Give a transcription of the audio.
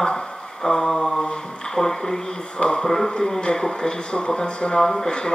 Kolik lidí v produktivním věku, kteří jsou potenciální pečovatelé.